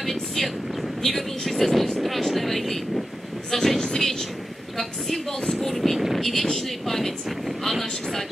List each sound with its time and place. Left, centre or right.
0.0 s vehicle: centre
3.5 s a sound: centre
6.4 s speech: centre